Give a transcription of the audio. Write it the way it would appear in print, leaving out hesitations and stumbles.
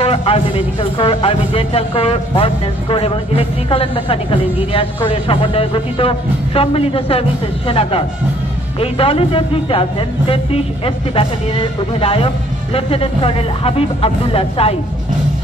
Army Medical Corps, Army Dental Corps, Ordnance Corps এবং Electrical and Mechanical Engineers কোরের সমন্বয়ে গঠিত সম্মিলিত সার্ভিসের সেনা দল। এই দলের নেতৃত্বে আছেন 33 এসটি ব্যাটালিয়নের অধিনায়ক লেফটেন্যান্ট কর্নেল হাবিব আব্দুল্লাহ সাইদ।